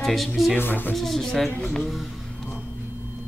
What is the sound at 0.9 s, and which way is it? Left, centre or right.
Speech, centre.